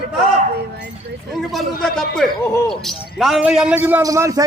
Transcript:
நீங்க பண்றதே தப்பு. ஓஹோ. நாங்க என்னைக்குமே அந்த மாதிரி.